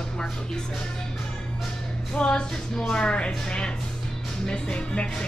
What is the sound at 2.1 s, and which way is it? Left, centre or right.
A woman's voice, left.